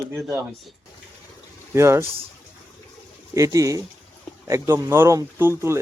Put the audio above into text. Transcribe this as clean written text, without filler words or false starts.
দিয়ে দেওয়া হয়েছে। ভিউয়ার্স, এটি একদম নরম তুলতুলে।